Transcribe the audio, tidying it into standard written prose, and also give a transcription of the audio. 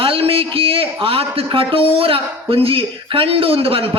ವಾಲ್ಮೀಕಿಯೇ ಆತ್ ಕಠೋರ ಒಂಜಿ ಕಂಡು ಒಂದು ಪನ್ಪ.